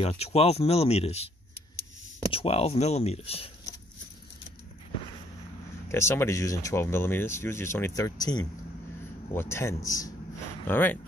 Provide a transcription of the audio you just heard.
Are 12 millimeters. 12 millimeters. Okay, somebody's using 12 millimeters. Usually it's only 13 or 10s. All right.